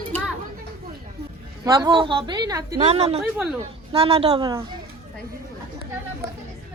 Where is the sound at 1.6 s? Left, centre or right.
Centre.